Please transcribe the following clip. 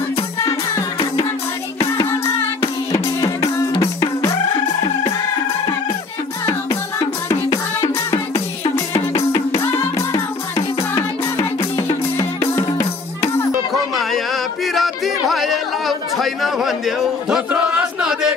माया पिरती भए लाउ छैन भन्देऊ। धोत्रो।